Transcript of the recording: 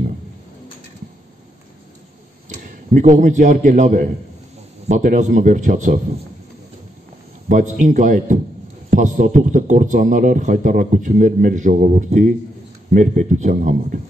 Մի կողմից իհարկե լավ է, պատերազմը վերջացավ, բայց ինքը այդ փաստաթուղթը կործանարար խայտառակություն էր մեր ժողովրդի, մեր պետության համար։